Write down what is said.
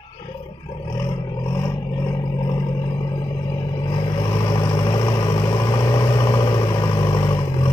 (no speech)